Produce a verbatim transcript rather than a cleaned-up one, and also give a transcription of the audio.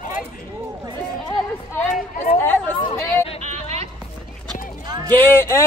G.